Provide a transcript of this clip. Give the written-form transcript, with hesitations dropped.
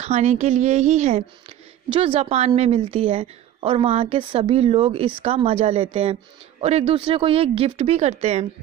खाने के लिए ही है जो जापान में मिलती है और वहाँ के सभी लोग इसका मज़ा लेते हैं और एक दूसरे को ये गिफ्ट भी करते हैं।